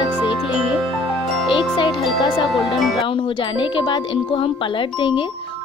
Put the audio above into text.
तक सेक लेंगे। एक साइड हल्का सा गोल्डन ब्राउन हो जाने के बाद इनको हम पलट देंगे।